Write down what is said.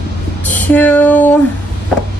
2.